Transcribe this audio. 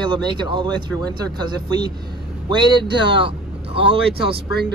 Able to make it all the way through winter, because if we waited all the way till spring.